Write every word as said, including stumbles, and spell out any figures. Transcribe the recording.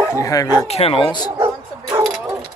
You have your kennels.